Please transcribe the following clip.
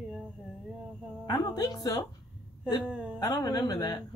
I don't think so. I don't remember that.